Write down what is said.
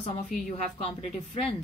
Some of you, you have competitive friends.